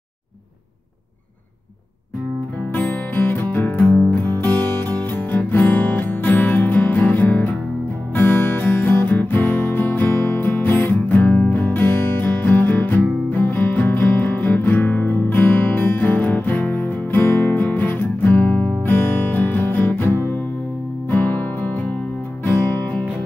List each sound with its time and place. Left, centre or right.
2.7 s music: left